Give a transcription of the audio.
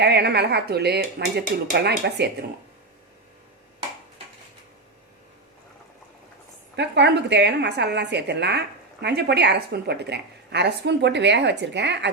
தேவையான மிளகாத்தூள், மஞ்சத்தூள், உப்பெல்லாம் இப்போ சேர்த்துருவோம். இப்போ குழம்புக்கு தேவையான மசாலாலாம் சேர்த்துடலாம். மஞ்சள் பொடி அரை ஸ்பூன் போட்டுக்கிறேன். அரை ஸ்பூன் போட்டு வேக வச்சுருக்கேன். அது.